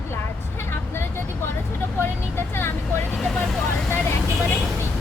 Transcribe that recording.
Large. হ্যাঁ, আপনারা যদি বড় ছোট করে নিতে চান আমি করে দিতে পারবো, অর্ডার একেবারে ফ্রি।